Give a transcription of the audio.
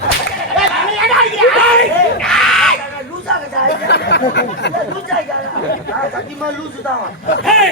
ஏய், என்னை ஏன்டா அடிக்கிற? லூசாகடா, லூசாயிட்டாடா. நான் சத்தியமா லூசு தான்.